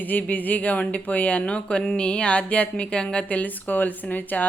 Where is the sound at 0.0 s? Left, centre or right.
Left.